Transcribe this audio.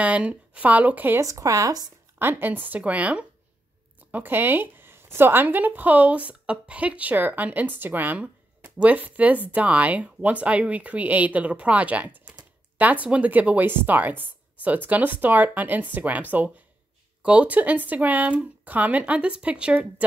And follow KSCrafts on Instagram. Okay, so I'm going to post a picture on Instagram with this die once I recreate the little project. That's when the giveaway starts. So it's going to start on Instagram. So go to Instagram, comment on this picture.